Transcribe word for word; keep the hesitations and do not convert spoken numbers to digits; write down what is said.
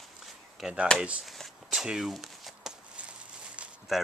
Again, that is two very